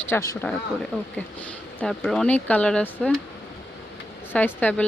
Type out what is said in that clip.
400 টাকা করে। ওকে, তারপরে অনেক কালার আছে, সাইজ।